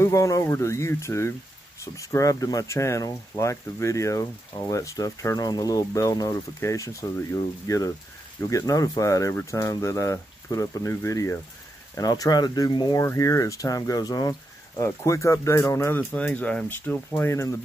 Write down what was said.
Move on over to YouTube, subscribe to my channel, like the video, all that stuff. Turn on the little bell notification so that you'll get notified every time that I put up a new video. And I'll try to do more here as time goes on. Quick update on other things. I am still playing in the